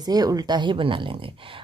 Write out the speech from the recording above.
इसे उल्टा ही बना लेंगे।